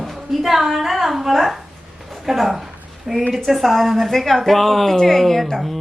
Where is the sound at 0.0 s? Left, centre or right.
Centre.